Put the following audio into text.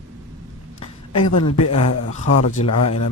أيضا البيئة خارج العائلة.